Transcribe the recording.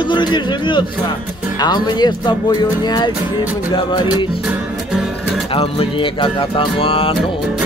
Груди жмется, а мне с тобою не о чем говорить. А мне, как атаману,